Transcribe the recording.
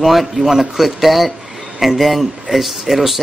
Want, you want to click that, and then it'll say.